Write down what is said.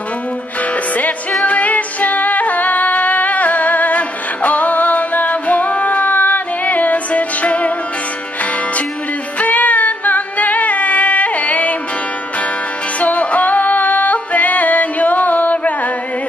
The situation. All I want is a chance to defend my name. So open your eyes.